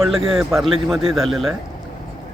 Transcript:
पडलं की पार्लेजीमध्ये झालेलं आहे.